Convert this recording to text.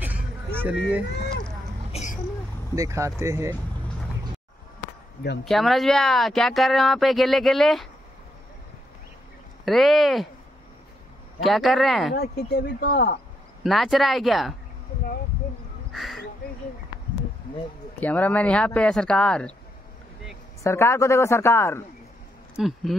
चलिए दिखाते हैं। क्या मनोज भैया क्या कर रहे हो वहाँ पे अकेले अकेले? रे क्या कर रहे हैं? खींचे भी तो नाच रहा है क्या? कैमरामैन यहाँ पे है। सरकार, सरकार को देखो, सरकार।